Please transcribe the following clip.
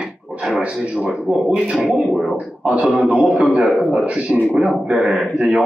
잘 말씀해 주셔가지고, 이 전공이 뭐예요? 아, 저는 농업경제학과 출신이고요. 네네. 이제